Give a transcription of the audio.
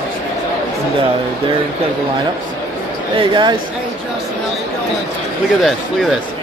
And they're incredible lineups. Hey guys. Hey Justin, how's it going? Look at this, look at this.